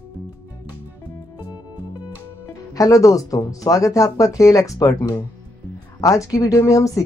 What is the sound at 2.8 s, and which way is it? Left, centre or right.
Speech, left.